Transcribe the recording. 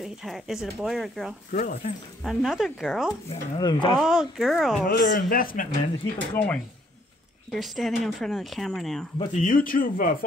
Sweetheart. Is it a boy or a girl? Girl, I think. Another girl? Yeah, another All girls. Another investment, man, to keep us going. You're standing in front of the camera now. But the YouTube.